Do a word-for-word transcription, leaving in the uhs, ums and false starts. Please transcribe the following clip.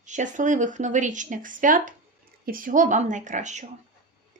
Щасливих новорічних свят і всього вам найкращого!